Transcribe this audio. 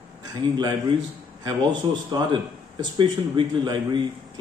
Hanging libraries have also started a special weekly library